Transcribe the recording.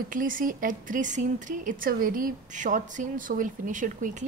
Quickly see Act 3, Scene 3. It's a very short scene, so we'll finish it quickly.